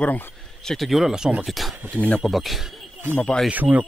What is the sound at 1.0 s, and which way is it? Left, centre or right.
Speech, centre.